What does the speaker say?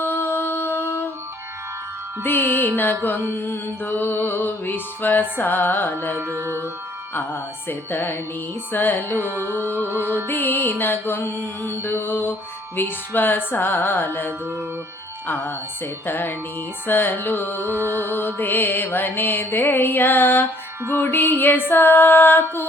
ದೀನಗೊಂದು ವಿಶ್ವ ಸಾಲದು ಆಸೆ ತಣಿಸಲು, ದೀನಗೊಂದು ವಿಶ್ವ ಸಾಲದು ಆಸೆ ತಣಿಸಲು, ದೇವನೆದೆಯ ಗುಡಿಯೆ ಸಾಕು.